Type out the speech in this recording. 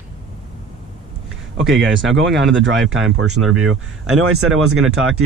Okay guys, now going on to the drive time portion of the review. I know I said I wasn't going to talk to